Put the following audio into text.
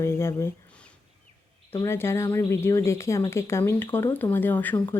হয়ে যাবে। তোমরা যারা আমার ভিডিও দেখে আমাকে কমেন্ট করো, তোমাদের অসংখ্য।